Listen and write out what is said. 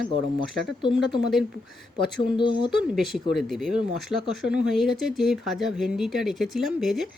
গরম মশলাটা তোমরা তোমাদের পছন্দ মতন বেশি করে দেবে। এবার মশলা কষানো হয়ে গেছে, যে ভাজা ভেন্ডিটা রেখেছিলাম ভেজে।